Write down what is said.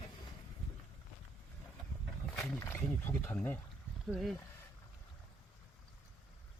괜히 두 개 탔네. 왜?